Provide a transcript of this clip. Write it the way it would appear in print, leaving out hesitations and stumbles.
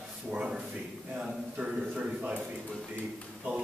400 feet, and 30 or 35 feet would be a little.